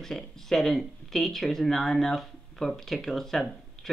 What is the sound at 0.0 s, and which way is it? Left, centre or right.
Speech, centre.